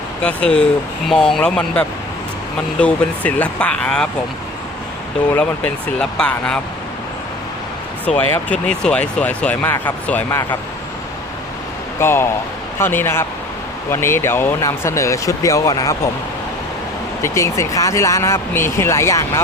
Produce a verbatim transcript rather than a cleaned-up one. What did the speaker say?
ก็คือมองแล้วมันแบบ มันดูเป็นศิลปะครับผม ดูแล้วมันเป็นศิลปะนะครับ สวยครับชุดนี้สวยสวยสวยมากครับ สวยมากครับ ก็เท่านี้นะครับ วันนี้เดี๋ยวนำเสนอชุดเดียวก่อนนะครับผม จริงๆ สินค้าที่ร้านนะครับ มีหลายอย่างนะ